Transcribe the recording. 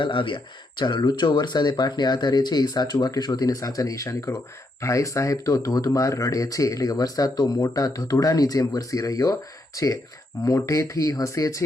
આવ્યા. ચાલો, લુચ્ચો વરસાદને પાઠને આધારે છે એ સાચું વાક્ય શોધીને સાચાની નિશાની કરો. ભાઈ સાહેબ તો ધોધમાર રડે છે, એટલે કે વરસાદ તો મોટા ધધોડાની જેમ વરસી રહ્યો છે. મોઢેથી હસે છે.